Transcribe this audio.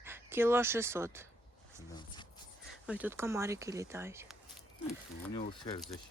Кіло 600. Да. Ой, тут комарики літають. У него шерсть.